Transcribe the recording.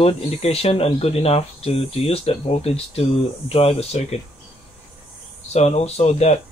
Good indication and good enough to use that voltage to drive a circuit. So, and also that